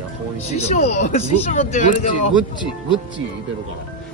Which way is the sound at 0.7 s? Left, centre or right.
Left.